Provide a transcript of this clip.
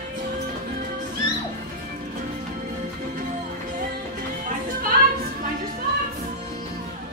Find your spots, find your spots.